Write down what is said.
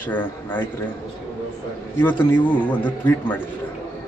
ನಾಯಕರೇ, ಇವತ್ತು ನೀವು ಒಂದು ಟ್ವೀಟ್ ಮಾಡಿದ್ದೀರ.